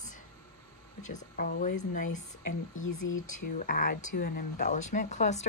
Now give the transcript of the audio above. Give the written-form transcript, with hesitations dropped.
Which is always nice and easy to add to an embellishment cluster.